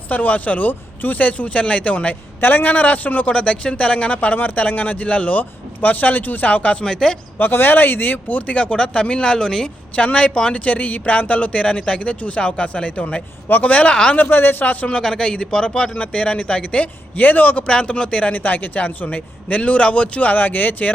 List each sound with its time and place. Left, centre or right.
0.1 s a man's voice: left
2.4 s a man's voice: left
6.8 s a man's voice: centre
7.3 s speech: left; by 9.7 s centre
9.9 s speech: left
10.6 s a man's voice: left
13.5 s a man's voice: left
14.2 s speech: left
14.6 s a man's voice: left
14.8 s speech: centre
17.2 s speech: left
17.7 s speech: left
18.3 s a man's voice: left